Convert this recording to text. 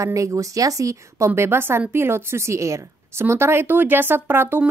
Negosiasi pembebasan pilot Susi Air. Sementara itu, jasad Pratu.